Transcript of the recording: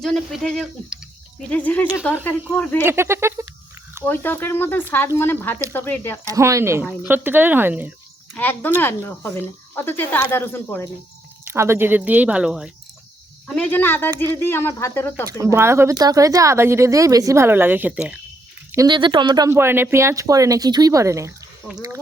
জন্য পিঠের জন্য যে তরকারি করবে, ওই তরকারির মধ্যে স্বাদ মানে ভাতের তরকারি এটা হয়নি, সত্যিকারের হয়নি। একদমই হবে না, অথচ এতে আদা রসুন পড়েনি। আদা জিরে দিয়েই ভালো হয়। আমি এই জন্য আদা জিরে দিই আমার ভাতেরও তরকারি ভালো। বাঁধাকপির তরকারিতে আদা জিরে দিয়েই বেশি ভালো লাগে খেতে, কিন্তু এতে টমেটো পড়ে না, পেঁয়াজ পড়ে না, কিছুই পড়ে না। ওগুলো।